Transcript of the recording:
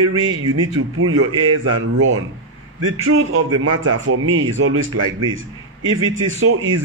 You need to pull your ears and run. The truth of the matter for me is always like this. If it is so easy.